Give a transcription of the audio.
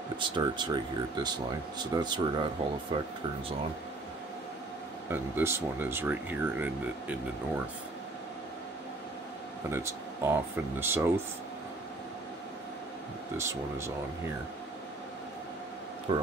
It starts right here at this line. So that's where that Hall effect turns on. And this one is right here in the north. And it's off in the south. This one is on here. Or